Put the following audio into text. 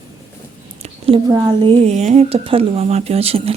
Libra လေးရဲ့တစ်ဖက်လူကမှပြောချင်တယ်။